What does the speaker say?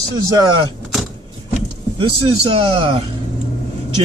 This is.